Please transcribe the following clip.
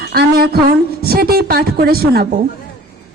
আমি এখন সেটাই পাঠ করে শোনাবো।